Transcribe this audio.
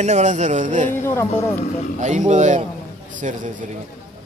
என்ன விலை சார் வருது? இது ஒரு 50 ரூபா வரும் சார். 50,000. சரி சரி சரிங்க.